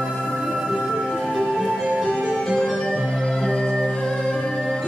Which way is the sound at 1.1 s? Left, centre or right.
Centre.